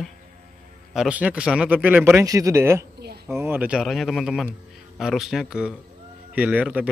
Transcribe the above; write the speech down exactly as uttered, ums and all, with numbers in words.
Arusnya ke sana tapi lemparnya ke situ deh ya. Iya. Oh, ada caranya teman-teman. Arusnya ke hilir tapi.